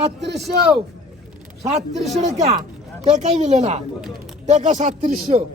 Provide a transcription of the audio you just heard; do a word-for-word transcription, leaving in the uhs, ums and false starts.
সাতত্রিশশো, সাতত্রিশশো টাকা, টাকাই মিলে না, টাকা সাতত্রিশশো।